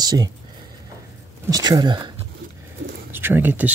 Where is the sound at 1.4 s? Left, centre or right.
Centre.